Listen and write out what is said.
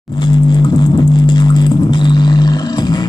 (no speech)